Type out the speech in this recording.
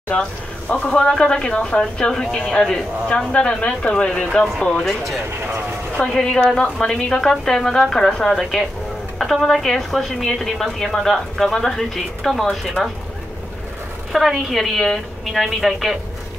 が奥穂高岳の山頂付近にあるジャンダルムと呼ばれる岩峰です。その左側の丸みがかった山が唐沢岳、頭だけ少し見えております山が蒲田富士と申します。さらに左へ南岳。